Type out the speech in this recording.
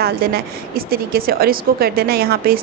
डाल देना है इस तरीके से और इसको कर देना है यहाँ पे।